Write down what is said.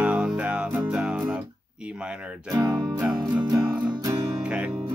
Down, down, up, down, up, E minor, down, down, up, down, up. Okay.